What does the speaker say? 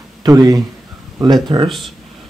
to the letters.